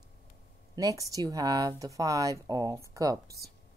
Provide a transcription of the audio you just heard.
Next you have the Five of Cups.